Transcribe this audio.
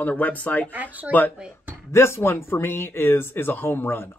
On their website. Actually, but wait. This one for me is a home run.